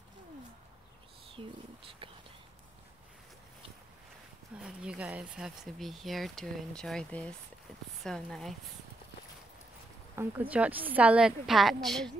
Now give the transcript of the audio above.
Huge garden. You guys have to be here to enjoy this. It's so nice. Uncle George salad patch.